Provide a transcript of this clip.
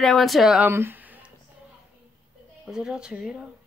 I went to, was it El Torito?